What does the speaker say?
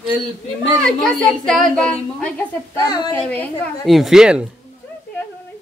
El primer limón y el segundo limón. Hay que aceptar lo que venga. Infiel. Sí, es.